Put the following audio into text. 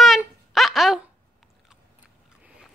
On. Uh-oh.